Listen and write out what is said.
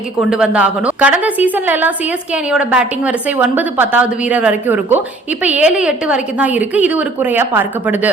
கொண்டு வந்தாகணும். கடந்த சீசன்ல எல்லாம் சிஎஸ்கே அணியோட பேட்டிங் வரிசை 9, 10வது வீரர் வரைக்கும் இருக்கும். இப்ப 7, 8 வரைக்கும் தான் இருக்கு. இது ஒரு குறையா பார்க்கப்படுது.